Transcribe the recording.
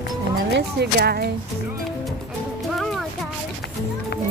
And I miss you guys. Mama, guys.